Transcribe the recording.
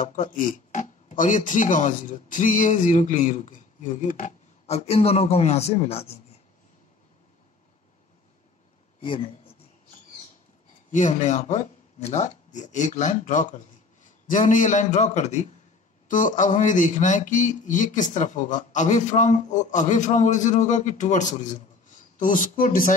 आपका ए, और ये 3, 0, 3 ये 0 के लिए रुके, ये हो गया। अब इन दोनों को हम यहाँ से मिला देंगे, ये हमने मिला दिया, ये हमने यहाँ पर मिला दिया, एक लाइन ड्रॉ कर दी। जब हमने ये लाइन ड्रॉ कर दी तो अब हमें देखना है कि ये किस तरफ होगा, away from origin होगा कि टुवर्ड्स ओरिजिन होगा, तो उसको डिसाइड।